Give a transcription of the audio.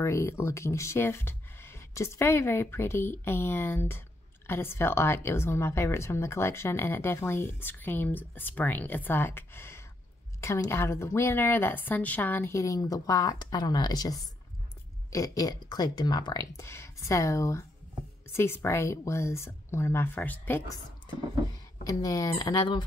Looking shift. Just very, very pretty, and I just felt like it was one of my favorites from the collection, and it definitely screams spring. It's like coming out of the winter, that sunshine hitting the white. I don't know, it's just, it clicked in my brain. So Sea Spray was one of my first picks. And then another one